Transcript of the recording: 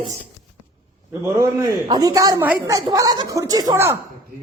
हे बरोबर नाही. अधिकार माहित नाही तुम्हाला तर खुर्ची सोडा.